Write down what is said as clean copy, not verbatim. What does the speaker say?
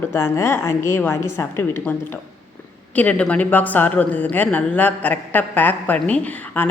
கொடுத்தாங்க. அங்கேயே வாங்கி சாப்பிட்டு வீட்டுக்கு வந்துட்டோம். 2 மணி பாக்ஸ் ஆர்டர் வந்ததுங்க. நல்லா கரெக்டாக பேக் பண்ணி. ஆனால்.